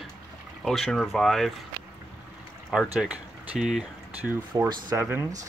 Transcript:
Ocean Revive Arctic T247s.